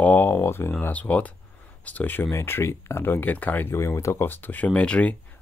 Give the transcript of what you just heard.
Or what we know as what? Stoichiometry. And don't get carried away when we talk of stoichiometry.